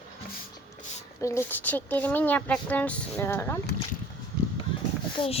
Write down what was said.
Böyle çiçeklerimin yapraklarını suluyorum. Bakın.